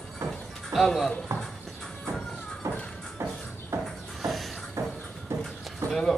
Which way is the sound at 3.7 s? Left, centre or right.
Right.